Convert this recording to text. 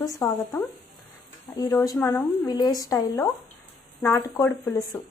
స్వాగతం. ఈరోజు మనం విలేజ్ స్టైల్లో నాటుకోడి పులుసు.